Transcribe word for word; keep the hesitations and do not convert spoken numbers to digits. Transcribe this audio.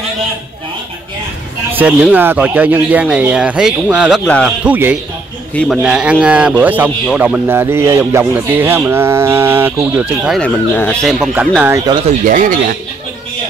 Xem những trò chơi nhân gian này thấy cũng rất là thú vị. Khi mình ăn bữa xong rồi bắt đầu mình đi vòng vòng này kia ha, mình khu du lịch sinh thái này mình xem phong cảnh cho nó thư giãn cả nhà.